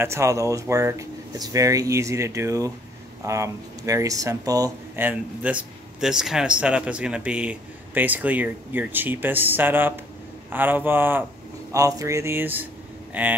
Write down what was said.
That's how those work. It's very easy to do, very simple. And this kind of setup is going to be basically your cheapest setup out of all three of these. And